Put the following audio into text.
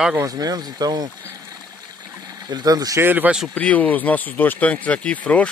Água mais ou menos, então ele estando cheio, ele vai suprir os nossos dois tanques aqui frouxos.